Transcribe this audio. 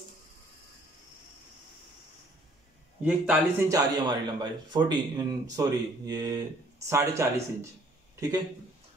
ये 41 इंच आ रही है हमारी लंबाई, 40 सॉरी ये 40.5 इंच, ठीक है।